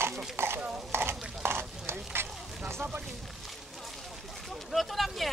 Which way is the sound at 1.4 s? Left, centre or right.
Right.